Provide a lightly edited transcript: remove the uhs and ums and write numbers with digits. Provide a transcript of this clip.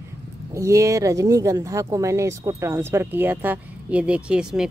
ये रजनीगंधा को मैंने इसको ट्रांसफ़र किया था। ये देखिए इसमें।